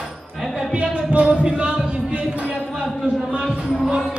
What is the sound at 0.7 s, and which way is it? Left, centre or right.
Music, right.